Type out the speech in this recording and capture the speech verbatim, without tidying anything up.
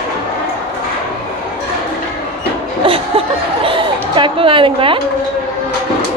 갖고 가는 거야?